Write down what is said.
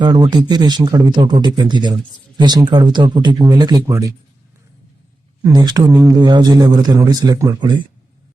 Card OTP, ration card without OTP ಅಂತ ಇದೆ ನೋಡಿ. Ration card without OTP ಮೇಲೆ ಕ್ಲಿಕ್ ಮಾಡಿ. ನೆಕ್ಸ್ಟ್ ನಿಮ್ಮದು ಯಾವ ಜಿಲ್ಲೆ ಬರುತ್ತೆ ನೋಡಿ, ಸೆಲೆಕ್ಟ್ ಮಾಡ್ಕೊಳ್ಳಿ.